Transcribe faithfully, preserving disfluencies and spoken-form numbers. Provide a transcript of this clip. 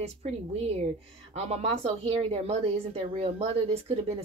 It's pretty weird. Um, I'm also hearing their mother isn't their real mother. This could have been a